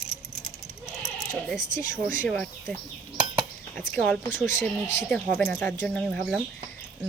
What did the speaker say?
চলে এসেছি সর্ষে বাটতে। আজকে অল্প সর্ষে মিক্সিতে হবে না, তার জন্য আমি ভাবলাম।